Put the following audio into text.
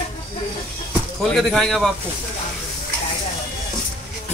खोल के दिखाएंगे अब आपको।